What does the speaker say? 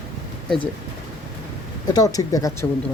এই যে এটাও ঠিক দেখাচ্ছে বন্ধুরা।